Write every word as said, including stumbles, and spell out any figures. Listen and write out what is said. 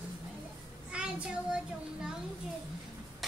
晏晝我仲諗住。